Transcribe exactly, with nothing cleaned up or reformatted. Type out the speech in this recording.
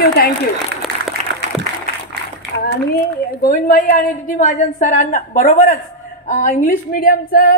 Thank you. आणि गोविंदभाई आणि D T महाजन सरांना बरोबरच इंग्लिश मिडियमचं.